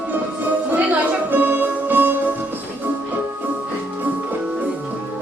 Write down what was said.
Млиночок.